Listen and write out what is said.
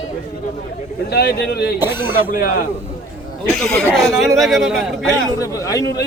2500 கேட்க மாட்டாப்புலையா? கேட்க மாட்டா. 400 500 500.